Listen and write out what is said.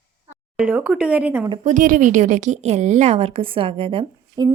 Hello കൂട്ടുകാരെ, നമ്മുടെ പുതിയൊരു വീഡിയോയിലേക്ക് എല്ലാവർക്കും സ്വാഗതം. ഇന്ന്